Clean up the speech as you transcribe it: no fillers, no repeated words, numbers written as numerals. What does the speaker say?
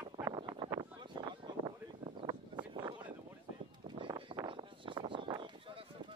What is it?